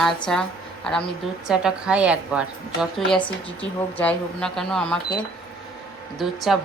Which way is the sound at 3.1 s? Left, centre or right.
Centre.